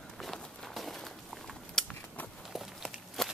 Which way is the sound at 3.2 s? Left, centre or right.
Centre.